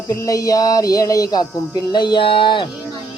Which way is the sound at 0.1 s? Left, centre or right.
Left.